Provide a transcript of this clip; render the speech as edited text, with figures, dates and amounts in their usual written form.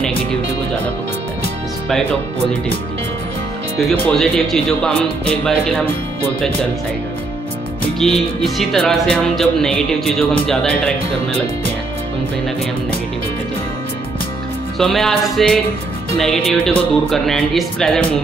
Negativity को ज़्यादा पकड़ता है spite of positivity को, क्योंकि पॉजिटिव चीज़ों को हम एक बार के लिए हम बोलते हैं चल साइड हट, क्योंकि इसी तरह से हम जब नेगेटिव चीज़ों को हम ज़्यादा अट्रैक्ट करने लगते हैं तो हम कहीं ना कहीं हम नेगेटिव होते चले जाते हैं। सो हमें आज से नेगेटिविटी को दूर करना है एंड इस प्रेजेंट।